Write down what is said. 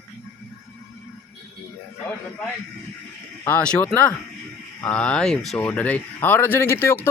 Ah, shoot na. Ay, so daday. Ah, radyo ni gituyok to.